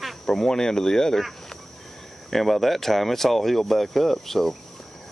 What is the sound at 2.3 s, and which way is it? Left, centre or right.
Speech, centre.